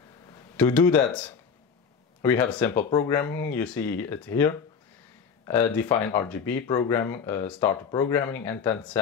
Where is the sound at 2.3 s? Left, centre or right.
Centre.